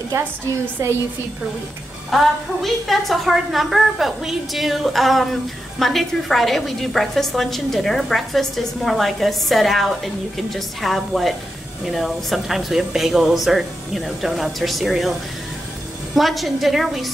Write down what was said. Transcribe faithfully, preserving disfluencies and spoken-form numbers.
Guests do you say you feed per week? Uh, per week, that's a hard number, but we do um, Monday through Friday, we do breakfast, lunch, and dinner. Breakfast is more like a set out, and you can just have what, you know, sometimes we have bagels or, you know, donuts or cereal. Lunch and dinner, we